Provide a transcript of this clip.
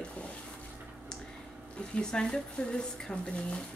Cool. If you signed up for this company,